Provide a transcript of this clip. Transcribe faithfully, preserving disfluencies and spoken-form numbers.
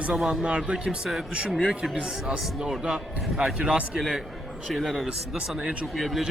Zamanlarda kimse düşünmüyor ki biz aslında orada belki rastgele şeyler arasında sana en çok uyabilecek.